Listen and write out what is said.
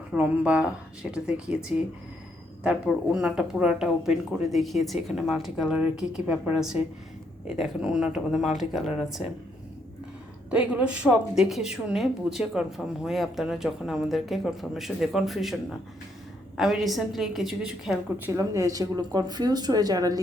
লম্বা সেটা দেখিয়েছি। তারপর ওড়নাটা পুরোটা ওপেন করে দেখিয়েছি, এখানে মাল্টি কালারের কী কী ব্যাপার আছে। এই দেখেন ওড়নাটার মধ্যে মাল্টি কালার আছে। তো এগুলো সব দেখে শুনে বুঝে কনফার্ম হয়ে আপনারা যখন আমাদেরকে কনফার্মেশন দিয়ে, কনফিউশন না। আমি রিসেন্টলি কিছু কিছু খেয়াল করছিলাম যে সেগুলো কনফিউজড হয়ে যারা।